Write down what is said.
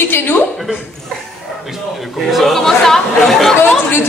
Expliquez-nous. Comment ça? Comment ça? Pourquoi tous les